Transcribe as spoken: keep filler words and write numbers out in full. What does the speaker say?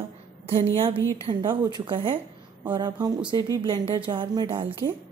धनिया भी ठंडा हो चुका है और अब हम उसे भी ब्लेंडर जार में डाल के।